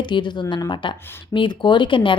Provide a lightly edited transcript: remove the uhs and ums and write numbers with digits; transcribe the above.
తీరుతుందనమాట. మీ కోరిక.